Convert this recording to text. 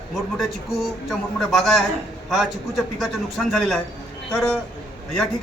मोठमोठ्या चिकूच्या मोठमोठ्या बागा आहेत. हा चिकूच्या पिकाचं नुकसान झालेलं आहे. तर या ठिकाणी.